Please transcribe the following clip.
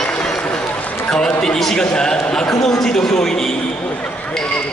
代わって西方幕内土俵入り。